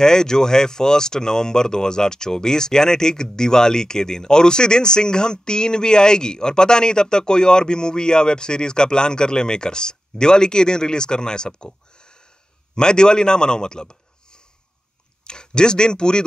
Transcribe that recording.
है, जो है 1 नवंबर 2024, यानी ठीक दिवाली के दिन। और उसी दिन सिंघम 3 भी आएगी और पता नहीं तब तक कोई और भी मूवी या वेब सीरीज का प्लान कर ले मेकर्स। दिवाली के दिन रिलीज करना है सबको। मैं दिवाली ना मनाऊं मतलब जिस दिन पूरी।